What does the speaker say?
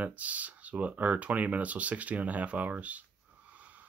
So, or 28 minutes, so 16 and a half hours.